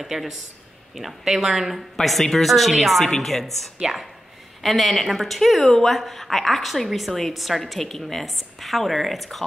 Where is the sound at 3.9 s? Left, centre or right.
Centre.